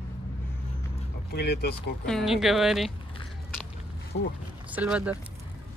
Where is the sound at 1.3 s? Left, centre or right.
Left.